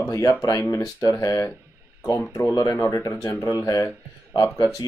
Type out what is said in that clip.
भैया prime minister है, comptroller and auditor general है, आपका